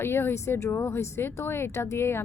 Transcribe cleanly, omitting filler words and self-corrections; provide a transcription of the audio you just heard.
ইয়ে হয়েছে, ড্র হয়েছে। তো এটা দিয়ে।